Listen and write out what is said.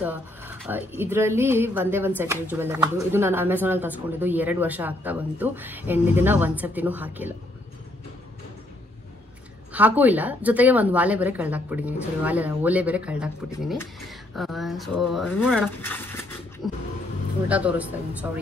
ಇದರಲ್ಲಿ ಒಂದೇ ಒಂದು ಸೆಟ್ ಜ್ಯುವೆಲ್ಲರಿ ಇದು. ನಾನು ಅಮೆಜಾನ್ನಲ್ಲಿ ತರಿಸ್ಕೊಂಡಿದ್ದು 2 ವರ್ಷ ಆಗ್ತಾ ಬಂತು. ಆ್ಯಂಡ್ ಇದನ್ನು ಒಂದು ಸರ್ತಿನೂ ಹಾಕಿಲ್ಲ, ಹಾಕೂ ಇಲ್ಲ. ಜೊತೆಗೆ ಒಂದು ವಾಲೆ ಬೇರೆ ಕಳ್ದಾಕ್ಬಿಟ್ಟಿದ್ದೀನಿ, ಸಾರಿ ವಾಲೆ ಅಲ್ಲ, ಓಲೆ ಬೇರೆ ಕಳ್ದಾಕ್ಬಿಟ್ಟಿದ್ದೀನಿ. ಸೊ ನೋಡೋಣ, ಉಲ್ಟಾ ತೋರಿಸ್ತಾ ಇದ್ದೀನಿ, ಸಾರಿ.